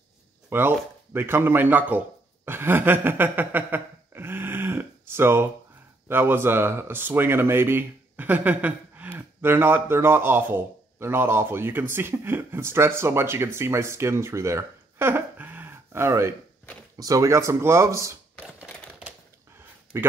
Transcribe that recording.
Well, they come to my knuckle. So that was a swing and a maybe. They're not awful. They're not awful. You can see it stretched so much you can see my skin through there. All right. So we got some gloves. We